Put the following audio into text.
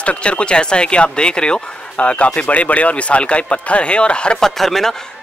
Structure कुछ ऐसा है कि आप देख रहे हो काफ़ी बड़े बड़े और विशालकाय पत्थर है और हर पत्थर में ना।